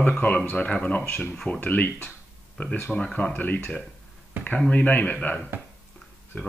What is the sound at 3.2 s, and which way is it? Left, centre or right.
Speech, left.